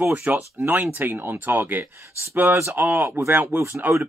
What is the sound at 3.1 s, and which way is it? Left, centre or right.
Speech, right.